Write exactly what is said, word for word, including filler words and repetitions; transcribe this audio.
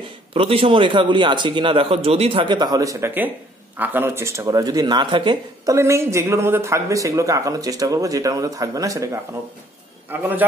প্রতিসম রেখাগুলি আছে কিনা দেখো, যদি থাকে তাহলে সেটাকে আঁকানোর চেষ্টা করো, আর যদি না থাকে তাহলে নেই। যেগুলোর মধ্যে থাকবে সেগুলোকে আঁকানোর চেষ্টা করবো, যেটার মধ্যে থাকবে না সেটাকে আঁকানো আঁকানো যাবে।